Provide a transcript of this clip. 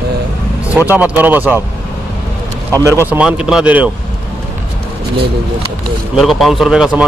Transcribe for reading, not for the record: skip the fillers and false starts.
सोचा मत करो बस आप। अब मेरे को सामान कितना दे रहे हो? ले लीजिए सर, ले लीजिए। मेरे को 500 रुपये का सामान।